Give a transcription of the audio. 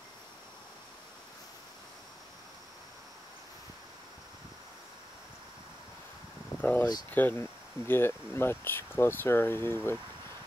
Probably couldn't get much closer, he would.